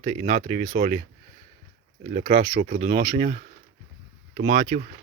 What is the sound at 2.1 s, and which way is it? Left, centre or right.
Speech, right.